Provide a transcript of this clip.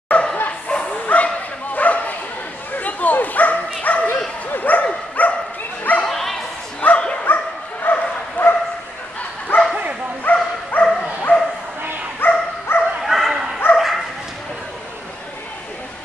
Good boy.